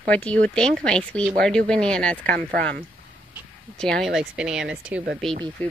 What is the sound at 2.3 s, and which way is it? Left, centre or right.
Speech, right.